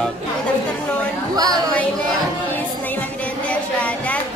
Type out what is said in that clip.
Good afternoon. My name is Naila Widayanti Asyahadat.